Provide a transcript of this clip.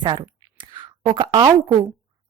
ఒక ఆవుకు